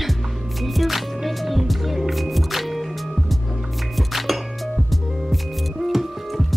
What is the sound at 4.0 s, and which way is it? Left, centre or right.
Music, centre.